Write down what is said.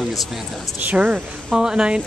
Is fantastic. Sure. Well, and I